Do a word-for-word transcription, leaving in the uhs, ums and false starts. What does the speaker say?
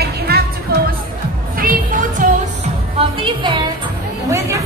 You have to post three photos of the event with your